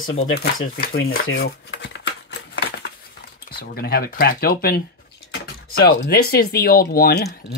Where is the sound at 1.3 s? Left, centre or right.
Left.